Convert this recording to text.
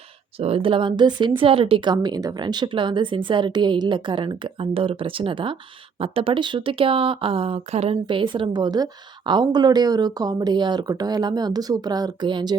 So இதில் வந்து sincerity கம்மி. இந்த ஃப்ரெண்ட்ஷிப்பில் வந்து சின்சியாரிட்டியே இல்லை கரனுக்கு. அந்த ஒரு பிரச்சனை தான். மற்றபடி ஸ்ருதிகா கரண் பேசுகிறம்போது அவங்களுடைய ஒரு காமெடியாக இருக்கட்டும், எல்லாமே வந்து சூப்பராக இருக்குது. என்ஜாய்.